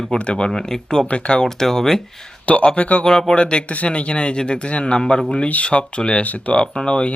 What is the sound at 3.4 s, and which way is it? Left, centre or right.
Speech, left.